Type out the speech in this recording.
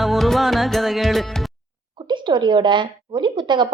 உருவான கதைகளு. குட்டி ஸ்டோரியோட ஒலி புத்தக.